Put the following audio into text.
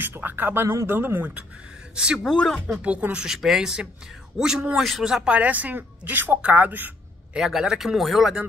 Acaba não dando muito. Segura um pouco no suspense. Os monstros aparecem desfocados. É a galera que morreu lá dentro.